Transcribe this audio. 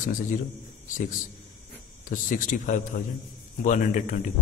में से 0 6, तो 65,124।